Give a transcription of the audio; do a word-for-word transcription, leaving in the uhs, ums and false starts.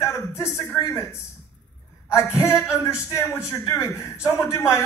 Out of disagreements. I can't understand what you're doing, so I'm gonna do my